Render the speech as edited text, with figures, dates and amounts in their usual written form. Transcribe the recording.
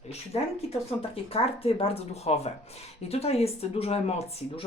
Siódemki to są takie karty bardzo duchowe. I tutaj jest dużo emocji, dużo.